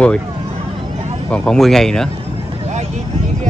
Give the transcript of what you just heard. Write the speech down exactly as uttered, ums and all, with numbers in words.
Còn khoảng mười ngày nữa.